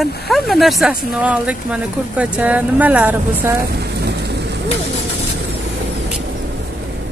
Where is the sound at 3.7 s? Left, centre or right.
Right.